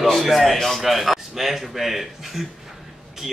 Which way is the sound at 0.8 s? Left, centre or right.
Centre.